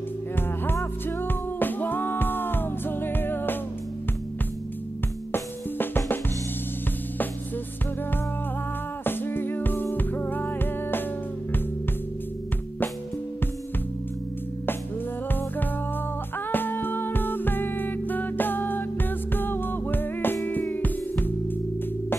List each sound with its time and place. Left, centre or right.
1.0 s music: left
5.3 s drum: left
9.0 s music: left
16.5 s music: left